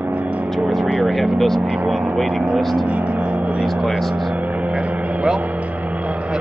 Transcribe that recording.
two or three or a half a dozen people on the waiting list for these classes. Okay. Well,